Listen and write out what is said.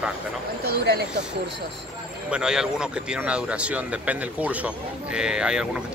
¿No? ¿Cuánto duran estos cursos? Bueno, hay algunos que tienen una duración, depende del curso, hay algunos que